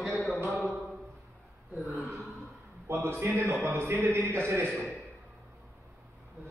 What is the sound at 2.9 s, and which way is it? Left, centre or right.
Speech, right.